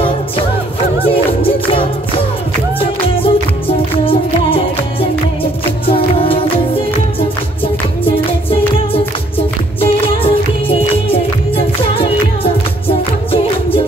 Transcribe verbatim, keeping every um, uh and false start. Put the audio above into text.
엄지 엄지 척. 매력이 넘쳐요. 엄지 엄지.